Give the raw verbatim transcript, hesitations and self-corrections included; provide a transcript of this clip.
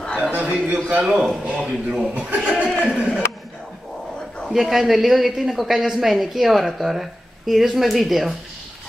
Καταφύγιο καλό, όχι δρόμο. Για κάντε λίγο, γιατί είναι κοκαλιασμένη εκεί η ώρα τώρα. Γυρίζουμε βίντεο.